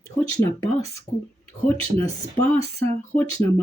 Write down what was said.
Хоч на Пасху, хоч на Спаса, хоч на